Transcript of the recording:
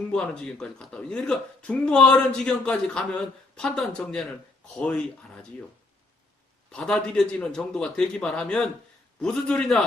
중보하는 지경까지 갔다. 그러니까 중보하는 지경까지 가면 판단 정죄는 거의 안 하지요. 받아들여지는 정도가 되기만 하면 무슨 소리냐?